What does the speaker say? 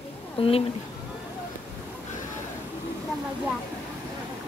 उंगली में। मजा।